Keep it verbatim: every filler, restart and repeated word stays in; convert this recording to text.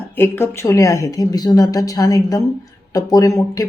एक कप छोले आहेत, हे भिजून आता छान एकदम टपोरे मोठे.